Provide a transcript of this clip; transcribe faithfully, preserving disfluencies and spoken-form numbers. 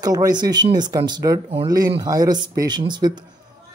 Revascularization is considered only in high-risk patients with